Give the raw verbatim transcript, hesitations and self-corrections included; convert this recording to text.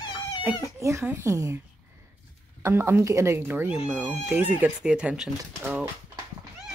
I, yeah, hi. I'm, I'm gonna ignore you, Moo. Daisy gets the attention. To, oh.